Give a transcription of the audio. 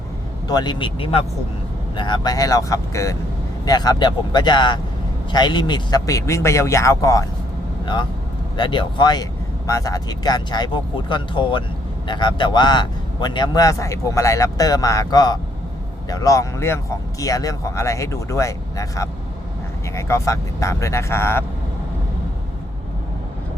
ตัว limit นี้มาคุมนะครับ ไม่ให้เราขับเกิน เนี่ยครับ เดี๋ยวผมก็จะใช้ limit speed วิ่งไปยาวๆก่อน เนาะแล้วเดี๋ยวค่อยมาสาธิตการใช้พวก cruise control นะครับ แต่ว่าวันนี้เมื่อใส่พวงมาลัย Raptor มาก็ เดี๋ยวลองเรื่องของเกียร์เรื่องของอะไรให้ดูด้วยนะครับ ยังไงก็ฝากติดตามด้วยนะครับ